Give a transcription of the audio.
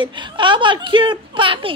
I'm a cute puppy.